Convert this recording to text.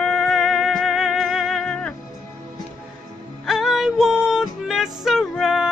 I won't mess around.